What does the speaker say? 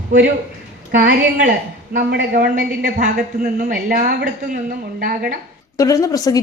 ഒരു കാര്യങ്ങൾ നമ്മുടെ ഗവൺമെന്റിന്റെ ഭാഗത്തു നിന്നും എല്ലായിടത്തു നിന്നും ഉണ്ടാകണം. തുടർന്ന് പ്രസംഗിച്ച.